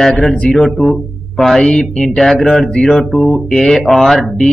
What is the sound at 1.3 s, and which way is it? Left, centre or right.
Speech, centre.